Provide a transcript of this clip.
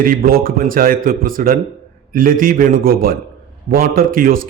Block panchayat president Lathi Venugopal water kiosk.